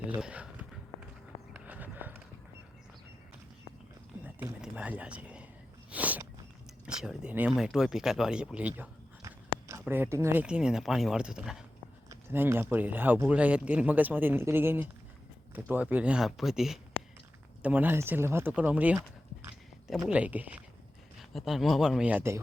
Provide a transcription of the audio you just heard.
ધીમે ધીમે હાલ્યા છે. શરદી ને એમાં ટોપી કાઢવાળી ભૂલી ગયો. આપણે ટીંગાડી હતી ને એને પાણી વાળતું હતું ને, અહીંયા પડી હા ભૂલાઈ જ ગઈ, મગજમાંથી નીકળી ગઈ ને કે ટોપી ને હા હતી. તમારે છેલ્લે વાતો કરવા મળ્યો ત્યાં ભૂલાઈ ગઈ. અત્યારે મોબાઈલમાં યાદ આવ્યું.